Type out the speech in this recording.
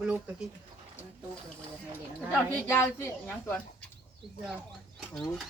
ลูกตะกี้ มันตกแล้วบ่อยากให้เล่น เจ้าที่ยาวสิหยังส่วน ฉีดยา อืม